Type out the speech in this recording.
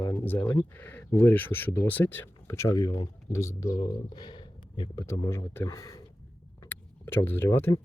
зелень. Вирішив, що досить. Почав його як би то можете, почав дозрівати.